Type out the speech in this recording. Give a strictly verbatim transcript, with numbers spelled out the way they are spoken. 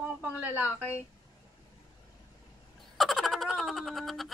Mukhang pang lalaki. Charon!